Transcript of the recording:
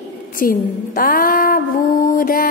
Cinta budaya.